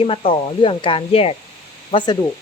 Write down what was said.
มาต่อเรื่องการแยกวัสดุ